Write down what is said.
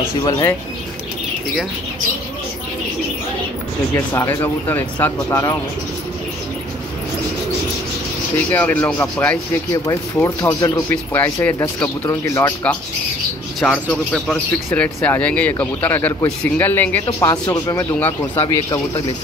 Possible है, ठीक है। देखिए सारे कबूतर एक साथ बता रहा हूँ मैं, ठीक है। और इन लोगों का प्राइस देखिए भाई, 4000 रुपीज़ प्राइस है ये 10 कबूतरों की लॉट का। 400 रुपये पर फिक्स रेट से आ जाएंगे ये कबूतर। अगर कोई सिंगल लेंगे तो 500 रुपये में दूंगा, कौन सा भी एक कबूतर ले।